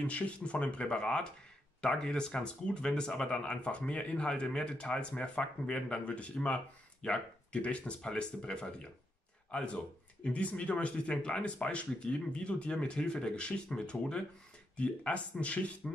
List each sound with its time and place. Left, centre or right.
0.0 s speech: left